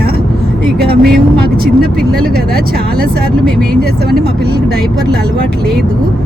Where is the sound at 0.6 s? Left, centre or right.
Right.